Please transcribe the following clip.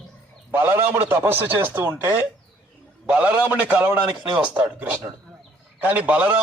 బలరాముడు తపస్సు చేస్తూ ఉంటే బలరాముడిని కలవడానికి వస్తాడు కృష్ణుడు. కానీ బలరాముడు